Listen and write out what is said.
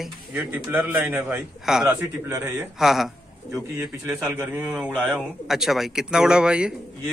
ये टिपलर लाइन है भाई। हाँ। मद्रासी टिपलर है ये। हाँ हाँ। जो कि ये पिछले साल गर्मी में मैं उड़ाया हूँ। अच्छा भाई, कितना उड़ा हुआ ये? ये